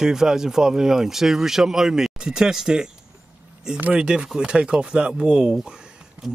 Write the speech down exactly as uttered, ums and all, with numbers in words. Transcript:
two thousand five hundred ohms. So with some ohmic. To test it, it's very difficult to take off that wall.